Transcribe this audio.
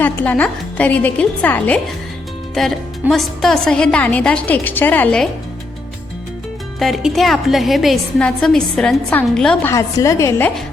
घातला ना तरी देखील चालेल. तर मस्त असं हे दाणेदार टेक्स्चर आलंय. तर इथे आपलं हे बेसनाचं मिश्रण चांगलं भाजलं गेलंय.